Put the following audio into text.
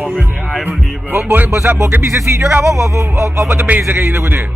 Aire liber. Bo ke bisa sitio kaba of bo ta bezig ainda kuné?